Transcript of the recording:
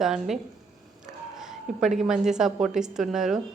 అండి. ఇప్పటికి మంచి సపోర్ట్ ఇస్తున్నారు.